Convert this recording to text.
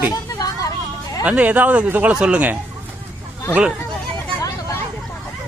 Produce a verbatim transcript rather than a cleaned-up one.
வந்து ஏதாவது இது போல சொல்லுங்க உங்களுக்கு.